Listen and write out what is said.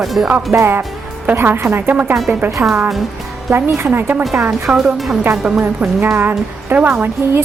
หรือออกแบบ ประธานคณะกรรมการเป็นประธาน และมีคณะกรรมการเข้าร่วมทำการประเมินผลงาน ระหว่างวันที่